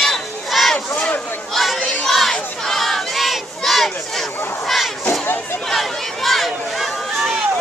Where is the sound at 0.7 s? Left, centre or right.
Left.